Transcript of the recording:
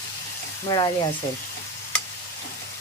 मिळाली असेल.